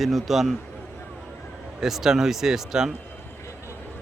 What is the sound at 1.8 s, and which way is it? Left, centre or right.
Speech, centre.